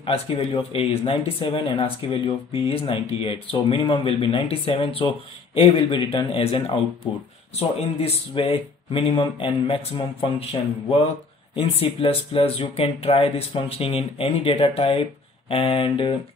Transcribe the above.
ASCII value of A is 97 and ASCII value of B is 98. So minimum will be 97. So A will be written as an output. So in this way, minimum and maximum function work. In C++, you can try this functioning in any data type, and